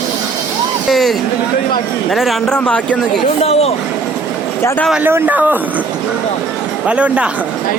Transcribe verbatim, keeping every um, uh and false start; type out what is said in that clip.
ഇന്നലെ രണ്ടെണ്ണം ബാക്കിയൊന്നും. ചേട്ടാ, വല്ലതും ഉണ്ടാവോ? വല്ലതും ഉണ്ടാ?